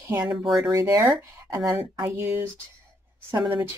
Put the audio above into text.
Hand embroidery there, and then I used some of the